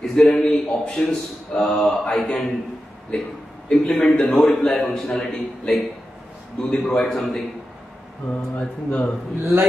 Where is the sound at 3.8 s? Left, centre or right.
Left.